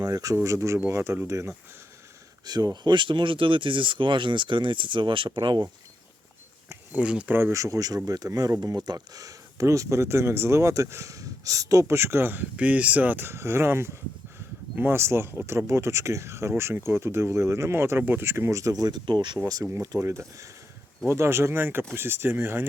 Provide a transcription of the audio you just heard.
Якщо ви вже дуже багата людина. Все, хочете, можете лити зі скважини, з криниці, це ваше право. Кожен вправі, що хоче робити. Ми робимо так. Плюс перед тим, як заливати, стопочка 50 грам масла отработочки хорошенького туди влили. Нема отработочки, можете влити того, що у вас і в моторі йде. Вода жирненька, по системі ганяє.